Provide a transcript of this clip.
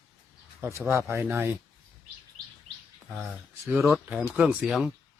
ครับสภาพภายใน ซื้อรถแถมเครื่องเสียง